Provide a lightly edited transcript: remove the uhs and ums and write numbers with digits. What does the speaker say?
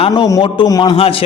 નાનું મોટું મણહા.